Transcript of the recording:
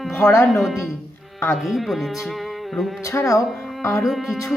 ভরা নদী। আগেই বলেছি, রূপ ছাড়াও আরও কিছু।